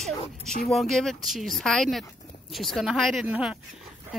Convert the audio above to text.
She won't give it. She's hiding it. She's gonna hide it in her.